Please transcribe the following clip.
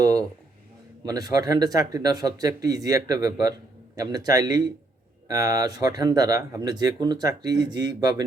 মানে শর্ট হ্যান্ডে চাকরি নেওয়া সবচেয়ে একটি ইজি একটা ব্যাপার। আপনি চাইলেই শর্ট হ্যান্ড দ্বারা আপনি যে কোনো চাকরি ইজিভাবে।